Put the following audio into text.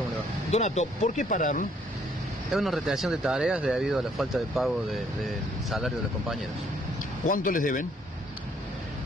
Donato, ¿por qué pararon? Es una retención de tareas debido a la falta de pago del salario de los compañeros. ¿Cuánto les deben?